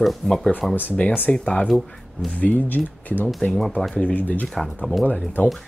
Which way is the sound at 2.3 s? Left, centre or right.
Left.